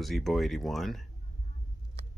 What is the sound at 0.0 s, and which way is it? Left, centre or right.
Speech, centre.